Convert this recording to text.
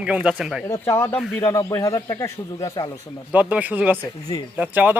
কেমন যাচ্ছেন ভাই? এটা চাওয়া দাম 92,000 টাকা, সুযোগ আছে আলোচনার। দরদামের সুযোগ আছে। জি। এটা চাওয়া।